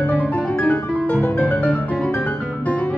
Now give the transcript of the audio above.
(no speech)